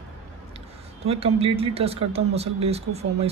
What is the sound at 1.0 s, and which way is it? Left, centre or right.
Speech, centre.